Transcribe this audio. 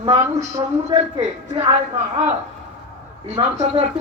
মানুষ সমূহদেরকে ইমাম সাহেব।